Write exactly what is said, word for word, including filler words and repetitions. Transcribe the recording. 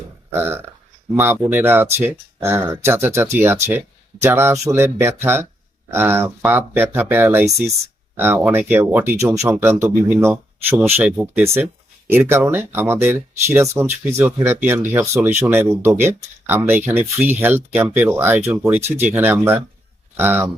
আহ, মা বোনেরা আছে, আহ, চাচা চাচি আছে, যারা আসলে ব্যথা, আহ, পা ব্যথা, প্যারালাইসিস, অনেকে অটিজম সংক্রান্ত বিভিন্ন সমস্যায় ভুগতেছে। এর কারণে আমাদের সিরাজগঞ্জ physiotherapy and rehab সলিউশনের উদ্যোগে আমরা এখানে ফ্রি হেলথ ক্যাম্পের আয়োজন করেছি, যেখানে আমরা আম,